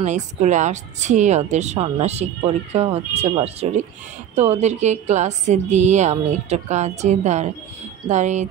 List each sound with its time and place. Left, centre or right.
0.0 s speech: right